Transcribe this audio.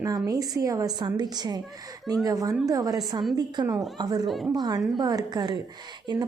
நான் மேசியாவை சந்தித்தேன், நீங்கள் வந்து அவரை சந்திக்கணும், அவர் ரொம்ப அன்பாக இருக்கார். என்னை.